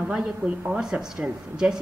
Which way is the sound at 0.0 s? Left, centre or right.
Centre.